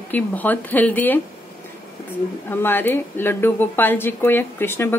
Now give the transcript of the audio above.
कि बहुत हेल्दी है। हमारे लड्डू गोपाल जी को या कृष्ण।